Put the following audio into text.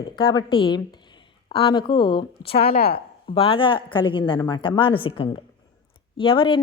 కాబట్టి ఆమెకు చాలా బాధ కలిగిందనమాట మానసికంగా. ఎవరెన్ని.